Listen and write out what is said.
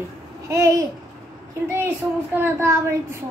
এই কিন্তু এই সবুজ কালারটা আবার একটু।